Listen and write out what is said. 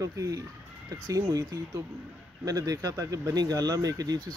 की तकसीम हुई थी तो मैंने देखा था कि बनी गाला में एक अजीब सी।